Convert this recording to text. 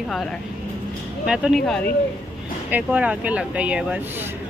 खा रहा है, मैं तो नहीं खा रही। एक और आके लग गई है बस।